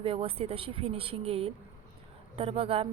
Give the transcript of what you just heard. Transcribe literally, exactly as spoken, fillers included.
व्यवस्थित अशी फिनिशिंग येईल. तर बघा.